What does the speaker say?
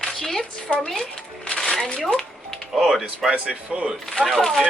Cheese for me and you. Oh, the spicy food. Yeah,